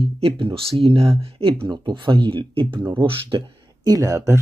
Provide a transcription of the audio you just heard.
ابن سينا ابن طفيل ابن رشد إلى.